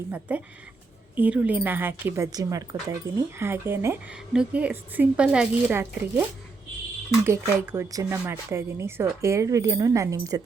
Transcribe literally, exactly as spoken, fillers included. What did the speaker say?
ಮತ್ತು ಈರುಳ್ಳಿನ ಹಾಕಿ ಬಜ್ಜಿ ಮಾಡ್ಕೋತಾ ಇದ್ದೀನಿ. ಹಾಗೆಯೇ ನುಗ್ಗೆ ಸಿಂಪಲ್ಲಾಗಿ ರಾತ್ರಿಗೆ ನುಗ್ಗೆಕಾಯಿ ಗೊಜ್ಜನ್ನು ಮಾಡ್ತಾಯಿದ್ದೀನಿ. ಸೊ ಎರಡು ವಿಡಿಯೋನೂ ನಾನು ನಿಮ್ಮ ಜೊತೆ.